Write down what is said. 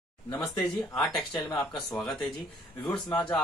नमस्ते जी, art textile में आपका स्वागत है जी। व्यूअर्स, मैं आज।